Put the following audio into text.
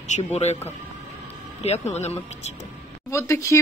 Чебурека. Приятного нам аппетита. Вот такие